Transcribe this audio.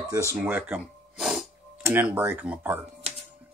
This and wick them, and then break them apart.